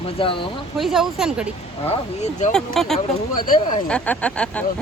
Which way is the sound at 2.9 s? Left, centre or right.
Left.